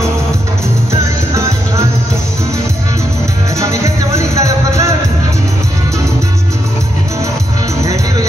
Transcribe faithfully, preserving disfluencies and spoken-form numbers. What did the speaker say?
Ay, ay, ay. Esa mi gente bonita de Ocotlán. En vivo y